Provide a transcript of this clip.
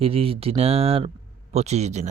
30 দিনার, 25 দিনার।